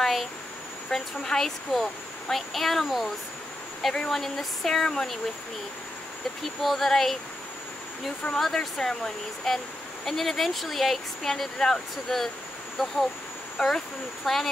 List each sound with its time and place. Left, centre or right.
0.0 s a sound: centre
0.8 s speech: centre
3.8 s speech: centre
4.1 s speech: centre
6.4 s speech: centre
8.4 s speech: centre
13.6 s speech: centre